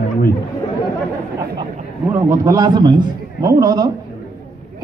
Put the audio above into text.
Wei. Nguno ngot ko lazima is. Mau noto?